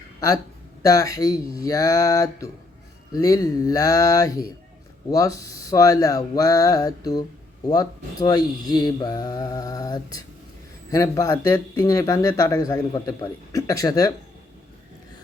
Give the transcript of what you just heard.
আত্তাহিয়াতু লিল্লাহি ওয়াসসালাওয়াতু ওয়াত-তাইয়্যিবাত। এখানে বাতে তিন টান দিয়ে তাটাকে সাকিন করতে পারি একসাথে।